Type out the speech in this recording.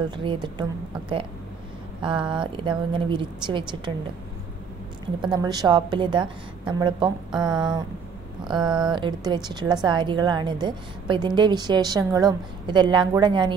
ചെയ്തിട്ടും ഒക്കെ ഇതാ ഇങ്ങനെ വിരിച്ച് വെച്ചിട്ടുണ്ട്. ഇനിയിപ്പം നമ്മൾ ഷോപ്പിലിതാ നമ്മളിപ്പം എടുത്തു വെച്ചിട്ടുള്ള സാരികളാണിത്. അപ്പോൾ ഇതിന്റെ വിശേഷങ്ങളും ഇതെല്ലാം കൂടെ ഞാൻ.